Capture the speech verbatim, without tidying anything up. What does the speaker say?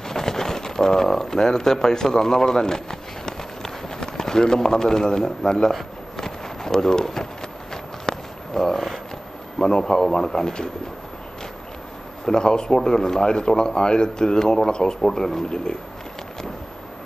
ആ, നേരത്തെ പൈസ തന്നവർ തന്നെ വീണ്ടും പണം തരുന്നതിന് നല്ല ഒരു ആ, മനോഭാവമാണ് കാണിച്ചിരിക്കുന്നത്. പിന്നെ ഹൗസ് ബോട്ടുകളുണ്ട്. ആയിരത്തോളം ആയിരത്തി ഇരുന്നൂറോളം ഹൗസ് ബോട്ടുകളുണ്ട് ജില്ലയിൽ.